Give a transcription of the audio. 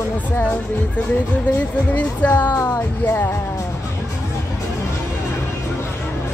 Несе, дивіться, дивіться, дивіться, дивіться. Є.